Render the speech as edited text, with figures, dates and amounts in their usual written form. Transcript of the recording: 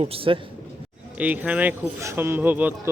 উঠছে। এইখানে খুব সম্ভবত।